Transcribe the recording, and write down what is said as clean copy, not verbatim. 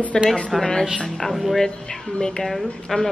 It's the next night. I'm with Megan.